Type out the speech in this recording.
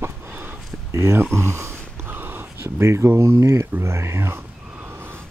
Yep. It's a big old net right here.